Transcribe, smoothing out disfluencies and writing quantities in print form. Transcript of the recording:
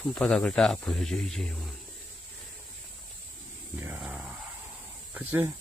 손바닥을 딱 보여줘야지. 이야, 그치?